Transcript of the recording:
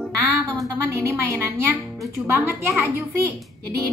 Nah teman-teman, ini mainannya lucu banget ya Ajuvi. Jadi